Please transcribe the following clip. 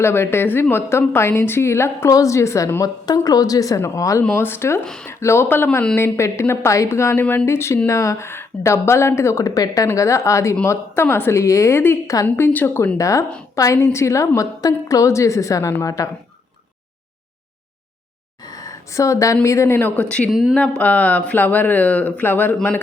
పెట్టేసి మొత్తం పైనుంచి ఇలా క్లోజ్ చేశాను. మొత్తం క్లోజ్ చేశాను ఆల్మోస్ట్. లోపల నేను పెట్టిన పైప్ కానివ్వండి, చిన్న డబ్బా లాంటిది ఒకటి పెట్టాను కదా, అది మొత్తం అసలు ఏది కనిపించకుండా పైనుంచి ఇలా మొత్తం క్లోజ్ చేసేసాను అనమాట. సో దాని మీద నేను ఒక చిన్న ఫ్లవర్ మనకు.